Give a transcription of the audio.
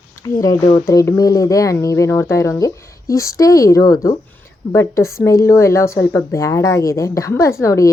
ಎರಡು ಥ್ರೆಡ್ಮಿಲ್ ಇದೆ. ಆ್ಯಂಡ್ ನೀವೇ ನೋಡ್ತಾ ಇರೋಂಗೆ ಇಷ್ಟೇ ಇರೋದು. ಬಟ್ ಸ್ಮೆಲ್ಲು ಎಲ್ಲ ಸ್ವಲ್ಪ ಬ್ಯಾಡಾಗಿದೆ. ಡಂಬಲ್ಸ್ ನೋಡಿ.